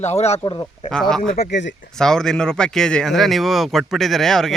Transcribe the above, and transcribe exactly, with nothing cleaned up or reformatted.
ಇಲ್ಲ, ಅವರೇ ಹಾಕೊಡ್ರು. ಸಾವಿರದ ಇನ್ನೂರು ರೂಪಾಯಿ ಕೆಜಿ. ಸಾವಿರದ ಇನ್ನೂರು ರೂಪಾಯಿ ಕೆ ಜಿ ಅಂದರೆ ನೀವು ಕೊಟ್ಬಿಟ್ಟಿದ್ದೀರಿ ಅವ್ರಿಗೆ.